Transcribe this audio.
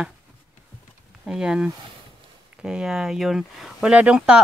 Ayan. Kaya yun. Wala dong tao.